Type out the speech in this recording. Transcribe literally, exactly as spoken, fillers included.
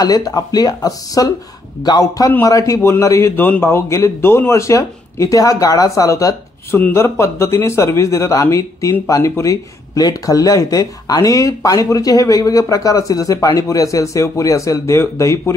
आलेत. आपली अस्सल गावठाण मराठी बोलणारे हे दोन भाऊ गेले दोन वर्ष इथे हा गाडा चालवतात, सुंदर पद्धतीने सर्व्हिस देतात. आम्ही तीन पाणीपुरी प्लेट खाल्ल्या इथे आणि पाणीपुरीचे हे वेगवेगळे प्रकार असतील, जसे पाणीपुरी असेल, सेवपुरी असेल, देव दहीपुरी.